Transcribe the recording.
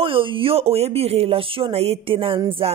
Oyo yo oyebi relation na ye te na Nzambe.